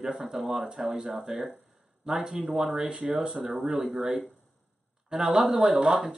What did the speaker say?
Different than a lot of Teles out there. 19-to-1 ratio, so they're really great. And I love the way the lock and